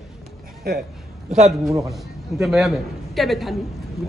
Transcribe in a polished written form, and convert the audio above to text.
N bɛ taa dugu kɔnɔ ka na. N tɛ mɛn, y'a mɛn. K'e bɛ taa min?